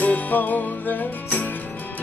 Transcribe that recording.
Before them.